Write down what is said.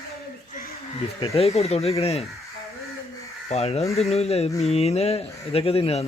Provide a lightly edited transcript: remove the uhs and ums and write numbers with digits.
ബിസ്ക്കറ്റായി കൊടുത്തോണ്ടിരിക്കണേ. പഴം തിന്നൂല, മീന് ഇതൊക്കെ തിന്നാ.